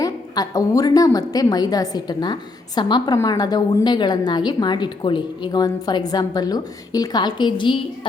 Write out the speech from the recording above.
ಹೂರ್ಣ ಮತ್ತು ಮೈದಾ ಹಸಿಟ್ಟನ್ನು ಸಮ ಪ್ರಮಾಣದ ಉಂಡೆಗಳನ್ನಾಗಿ ಮಾಡಿಟ್ಕೊಳ್ಳಿ. ಈಗ ಒಂದು ಫಾರ್ ಎಕ್ಸಾಂಪಲ್ಲು ಇಲ್ಲಿ 1/4 kg.